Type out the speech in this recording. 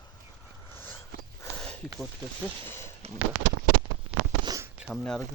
কি করতেছে। আমরা সামনে আরো।